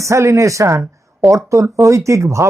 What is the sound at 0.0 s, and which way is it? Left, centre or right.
Speech, right.